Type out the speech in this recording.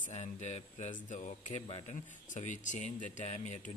And press the OK button. So we change the time here to